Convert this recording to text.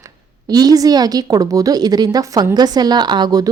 ಈಸಿಯಾಗಿ ಕೊಡ್ಬೋದು. ಇದರಿಂದ ಫಂಗಸ್ ಎಲ್ಲ ಆಗೋದು.